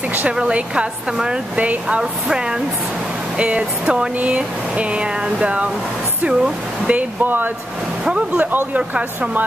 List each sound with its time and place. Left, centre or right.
0.3 s a woman's voice: centre
1.6 s speech: right
2.0 s a woman's voice: centre
7.2 s speech: right
8.0 s speech: right